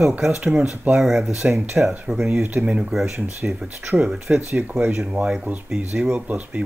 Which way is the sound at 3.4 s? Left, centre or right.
Centre.